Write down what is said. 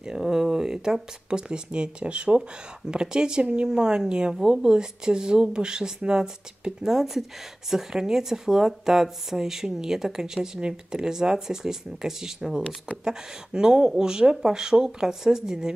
Этап после снятия швов. Обратите внимание, в области зуба 16-15 сохраняется флотация, еще нет окончательной эпителизации слизистно-костичного лоскута, но уже пошел процесс